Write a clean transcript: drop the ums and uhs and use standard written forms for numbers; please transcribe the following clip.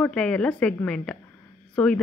லேயரில் segment. So இது.